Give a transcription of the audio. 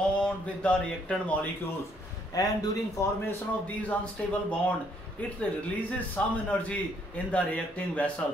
Bond with the reactant molecules, and during formation of these unstable bond, it releases some energy in the reacting vessel.